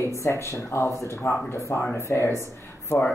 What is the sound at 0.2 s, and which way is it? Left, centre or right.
Speech, left.